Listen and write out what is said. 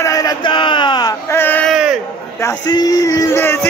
Adelantada! ¡Eh! ¡Brasil!